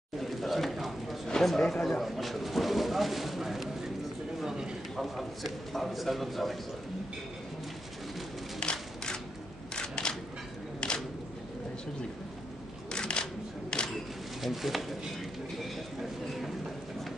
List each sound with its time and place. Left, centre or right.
0.2 s a man's voice: centre
4.9 s speech: centre
8.5 s a sound: centre
9.8 s single-lens reflex camera: centre
12.9 s camera: centre
14.4 s speech: centre